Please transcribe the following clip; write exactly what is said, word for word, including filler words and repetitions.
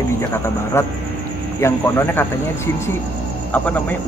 Di Jakarta Barat, yang kononnya katanya di sini sih apa namanya.